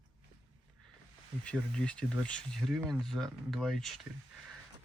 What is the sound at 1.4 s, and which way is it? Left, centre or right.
Speech, centre.